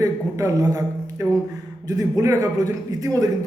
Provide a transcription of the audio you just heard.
গোটা লাদাখ। এবং যদি বলে রাখা প্রয়োজন, ইতিমধ্যে কিন্তু।